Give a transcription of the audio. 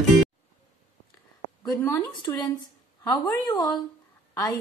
Good morning students. How are you all? I